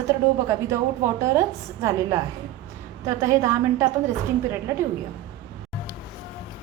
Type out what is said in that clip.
तर डो बघा, विदाऊट वॉटरच झालेला आहे. तर आता हे 10 मिनटं आपण रेस्टिंग पिरियडला ठेवूया.